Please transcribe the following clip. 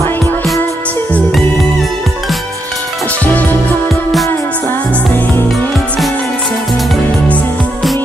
Why you had to leave. I should've called him by his last name. It's been 7 weeks and 3.